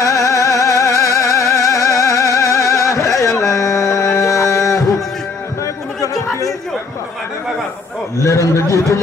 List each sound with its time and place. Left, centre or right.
0.0 s music: left
3.3 s a sound: left
8.2 s a man's voice: left